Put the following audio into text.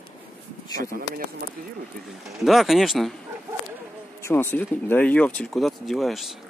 Что там? Она меня самортизирует резинка? Да, конечно. Что у нас идет? Да ёптель, куда ты деваешься?